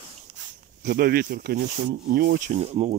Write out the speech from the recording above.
Когда ветер, конечно, не очень, но вот.